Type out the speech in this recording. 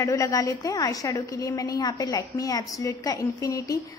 Shadow लगा लेते हैं। आई शेडो के लिए मैंने यहाँ पे लैक्मे एब्सोल्यूट का इन्फिनिटी